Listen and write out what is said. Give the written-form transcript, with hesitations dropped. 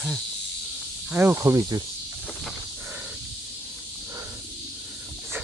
아유, 거미줄.